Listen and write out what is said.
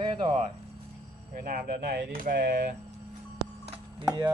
Hết rồi. Người làm đợt này đi về đi.